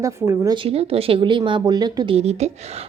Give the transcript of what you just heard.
ফুলগুলো ছিল, তো সেগুলোই মা বললো একটু দিয়ে দিতে।